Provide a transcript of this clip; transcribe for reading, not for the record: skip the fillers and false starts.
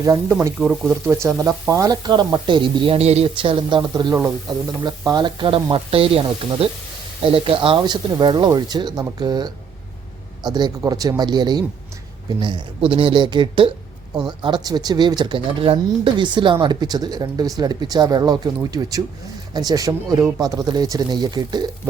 2 മണിക്കൂർ കുതിർത്ത് വെച്ചാൽ നല്ല പാലക്കാടൻ മട്ടയരി, ബിരിയാണി അരി വെച്ചാൽ എന്താണ് ത്രില്ലുള്ളത്. അതുകൊണ്ട് നമ്മൾ പാലക്കാടൻ മട്ടയരിയാണ് വെക്കുന്നത്. അതിലേക്ക് ആവശ്യത്തിന് വെള്ളം ഒഴിച്ച് നമുക്ക് അതിലേക്ക് കുറച്ച് മല്ലിയിലയും പിന്നെ പുതിനയിലയൊക്കെ ഇട്ട് ഒന്ന് അടച്ച് വെച്ച് വേവിച്ചെടുക്കാം. ഞാൻ 2 വിസിലാണ് അടുപ്പിച്ചത്. 2 വിസിൽ അടുപ്പിച്ച് ആ വെള്ളമൊക്കെ ഒന്ന് ഊറ്റി വെച്ചു. അതിനുശേഷം ഒരു പാത്രത്തിൽ ഇച്ചിരി നെയ്യൊക്കെ ഇട്ട്.